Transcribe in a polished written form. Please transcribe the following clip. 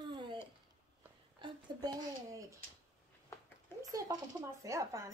Of the bag. Let me see if I can put my cell phone.